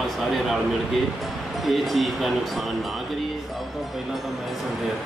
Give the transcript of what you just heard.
سارے رل مل کے ایہہ چیز دا نقصان نہ کریے۔ سب توں پہلاں تاں میں سندیش۔